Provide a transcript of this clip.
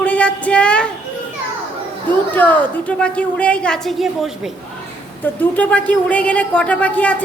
উড়ে যাচ্ছে? দুটো। দুটো পাখি উড়ে এই গাছে গিয়ে বসবে। তো দুটো পাখি উড়ে গেলে কটা পাখি আছে?